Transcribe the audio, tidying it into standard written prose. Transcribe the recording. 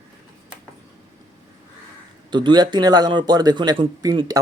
তো 2 আর 3-এ লাগানোর পর দেখুন এখন পিন।